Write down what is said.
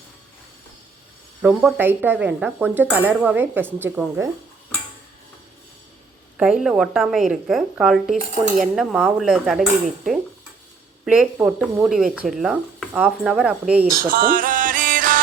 ரொம்ப டைட்டாக வேண்டாம், கொஞ்சம் தளர்வாகவே பிசைஞ்சுக்கோங்க. கையில் ஒட்டாமல் இருக்க 1/4 டீஸ்பூன் எண்ணெய் மாவில் தடவி விட்டு பிளேட் போட்டு மூடி வச்சிடலாம். 1/2 அன் ஹவர் அப்படியே இருக்கட்டும்.